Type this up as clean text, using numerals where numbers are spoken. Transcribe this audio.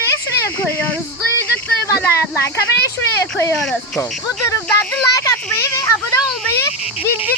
Şuraya koyuyoruz. Duyduk duymadanlar. Kamerayı şuraya koyuyoruz. Tamam. Bu durumdan da like atmayı ve abone olmayı, bildirim.